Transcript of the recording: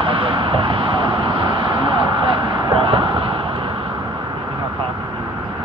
No, but You cannot talk to.